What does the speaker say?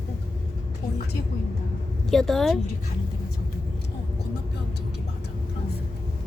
되게 크게 보인다. 여덟. 지금 우리 가는 데가 저기네. 어, 건너편 저기 맞아. 프랑스.